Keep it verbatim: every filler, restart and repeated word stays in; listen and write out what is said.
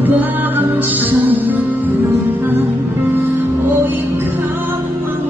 Ba ang siyang nagkulang o ikaw ang